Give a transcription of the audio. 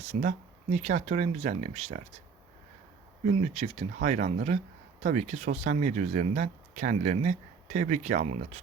Nikah töreni düzenlemişlerdi. Ünlü çiftin hayranları tabii ki sosyal medya üzerinden kendilerini tebrik yağmuruna tuttu.